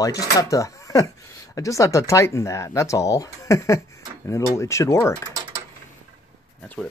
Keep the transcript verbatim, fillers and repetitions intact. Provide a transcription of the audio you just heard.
I just have to I just have to tighten that, that's all. And it'll it should work. That's what it